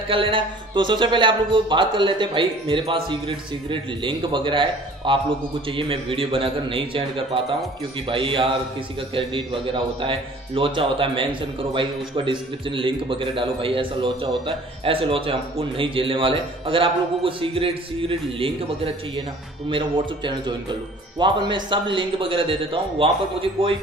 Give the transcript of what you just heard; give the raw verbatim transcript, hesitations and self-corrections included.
कर लेना है। तो सबसे पहले आप लोगों को बात कर लेते हैं भाई, मेरे पास secret secret link वगैरह है, आप लोगों को चाहिए, मैं वीडियो बनाकर नहीं सेंड कर पाता हूँ क्योंकि भाई यार किसी का क्रेडिट वगैरह होता है, लोचा होता है, मेंशन करो भाई उसका डिस्क्रिप्शन लिंक वगैरह डालो भाई, ऐसा लोचा होता है, ऐसे लोचे हमको नहीं झेलने वाले। अगर आप लोगों को secret secret link वगैरह चाहिए ना तो मेरा WhatsApp channel join कर लो, वहाँ पर मैं सब लिंक वगैरह दे देता हूँ। वहाँ पर मुझे कोई।